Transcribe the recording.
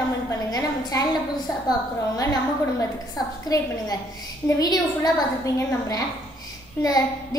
Comment பண்ணுங்கள். நம்ம சேனலை புதுசாக பார்க்குறவங்க நம்ம குடும்பத்துக்கு சப்ஸ்கிரைப் பண்ணுங்கள். இந்த வீடியோ ஃபுல்லாக பார்த்துருப்பீங்கன்னு நம்புகிறேன். இந்த